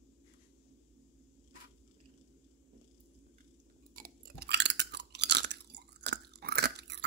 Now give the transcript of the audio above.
(no speech)